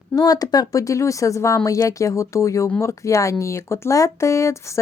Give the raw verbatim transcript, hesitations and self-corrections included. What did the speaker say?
Ну, а тепер поділюся з вами, як я готую морквяні котлети. Все.